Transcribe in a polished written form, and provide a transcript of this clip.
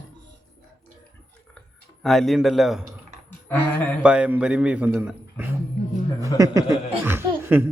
അലി ഉണ്ടല്ലോ, പഴംപൊരിയും ബീഫും തിന്ന.